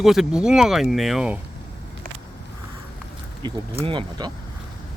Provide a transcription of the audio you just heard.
이곳에 무궁화가 있네요. 이거 무궁화 맞아?